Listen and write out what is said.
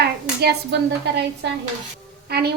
Gas बंद करायचा आहे आणि.